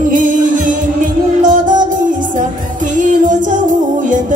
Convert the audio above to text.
雨零落的离骚，滴落在无言的。